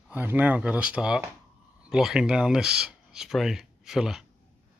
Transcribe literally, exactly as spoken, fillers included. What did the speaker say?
I've now got to start blocking down this spray filler.